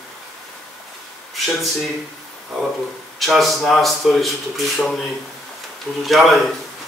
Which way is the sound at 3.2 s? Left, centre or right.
Centre.